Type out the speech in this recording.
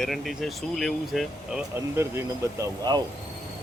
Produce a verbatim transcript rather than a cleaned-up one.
Guarantee છે. શું લેવું છે હવે અંદર જઈને બતાવું, આવો.